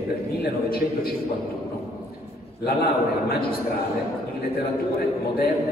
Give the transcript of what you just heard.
1951 la laurea magistrale in letterature moderne.